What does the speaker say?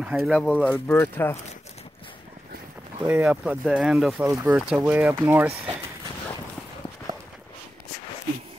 High Level, Alberta. Way up at the end of Alberta, way up north.